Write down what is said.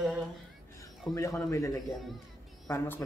Pumili ako ng may lalagyan para mas